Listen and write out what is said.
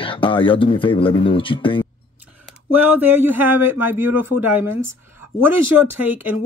Y'all do me a favor, let me know what you think. Well, there you have it, my beautiful diamonds. What is your take and